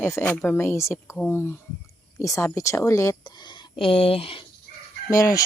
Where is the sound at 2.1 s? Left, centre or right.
Left.